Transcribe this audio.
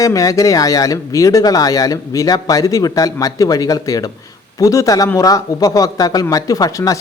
മേഖലയായാലും വീടുകളായാലും വില പരിധി വിട്ടാൽ മറ്റ് വഴികൾ തേടും. പുതുതലമുറ ഉപഭോക്താക്കൾ മറ്റ് ഭക്ഷണ.